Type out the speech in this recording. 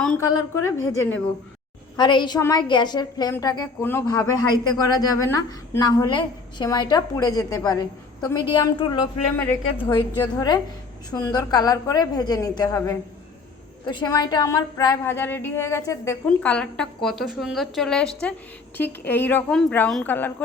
Brown colour করে ভেজে নেব। আর এই সময় গ্যাসের ফ্লেমটাকে কোনোভাবে হাইতে করা যাবে না, না হলে সেমাইটা পুড়ে যেতে পারে। তো medium to low ফ্লেমে রেখে ধৈর্য ধরে সুন্দর কালার করে ভেজে নিতে হবে। তো সেমাইটা আমার প্রায় ভাজা রেডি হয়ে গেছে। দেখুন কালারটা কত সুন্দর চলে এসছে, ঠিক এই রকম ব্রাউন কালার।